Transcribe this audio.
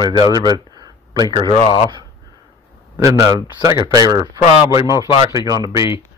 Way or the other, but blinkers are off. Then the second favorite is probably most likely going to be